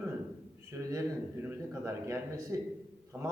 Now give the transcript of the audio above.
Sözlerin günümüze kadar gelmesi.